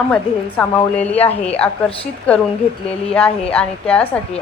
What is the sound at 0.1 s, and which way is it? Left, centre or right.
A woman's voice, centre.